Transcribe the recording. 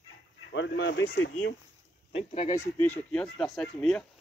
Agora de manhã bem cedinho. Tem que entregar esse peixe aqui antes das 7:30.